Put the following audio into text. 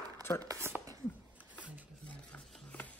Tak.